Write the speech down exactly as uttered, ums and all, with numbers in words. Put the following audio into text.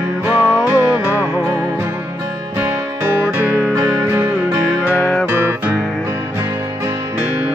You all alone? Or do you have a friend? You